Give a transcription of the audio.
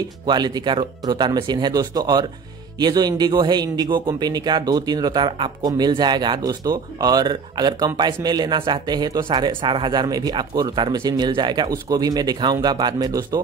Quality का rotor machine है दोस्तों। और ये जो इंडिगो है, इंडिगो कंपनी का 2-3 रोटार आपको मिल जाएगा दोस्तों। और अगर कम प्राइस में लेना चाहते हैं तो 4,500 में भी आपको रोटार मशीन मिल जाएगा, उसको भी मैं दिखाऊंगा बाद में दोस्तों।